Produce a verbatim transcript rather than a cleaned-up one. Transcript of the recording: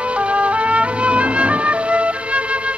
(no speech)